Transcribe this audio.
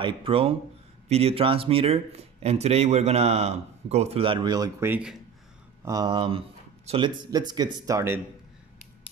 iPro video transmitter, and today we're gonna go through that really quick. So let's get started.